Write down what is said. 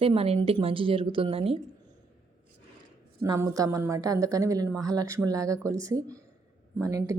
మన ఇంటికి మంచి జరుగుతుందని నమ్ముతామన్నమాట. అందుకని వీళ్ళని మహాలక్ష్ములాగా కొలిసి మన ఇంటి.